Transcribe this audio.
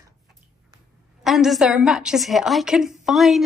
And as there are matches here, I can finally